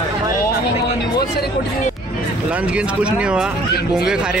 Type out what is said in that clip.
Lunch गिंच कुछ नहीं हुआ, पोंगे खा रहे।